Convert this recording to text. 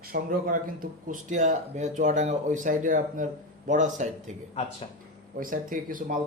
সংগ্রহ করা কিন্তু কুষ্টিয়া, চুয়াডাঙ্গা ওই সাইডে আপনার বর্ডার সাইড থেকে। আচ্ছা, ওই সাইড থেকে কিছু মাল।